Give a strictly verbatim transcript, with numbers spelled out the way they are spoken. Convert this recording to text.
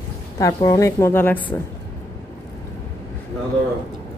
তারপর অনেক মজা লাগছে।